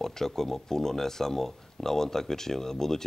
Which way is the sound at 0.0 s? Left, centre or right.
Centre.